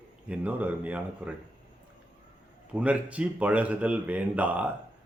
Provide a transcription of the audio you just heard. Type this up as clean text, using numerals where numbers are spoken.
இன்னொரு அருமையான குறள். புணர்ச்சி பழகுதல் வேண்டா.